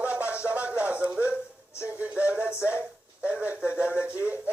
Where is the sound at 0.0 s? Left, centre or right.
Right.